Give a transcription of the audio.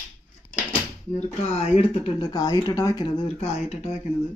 പിന്നെ ഒരു കായ എടുത്തിട്ടുണ്ട്. കായ ഇട്ടിട്ടാണ് വെക്കണത്. ഒരു കായ ഇട്ടിട്ടാണ് വെക്കണത്.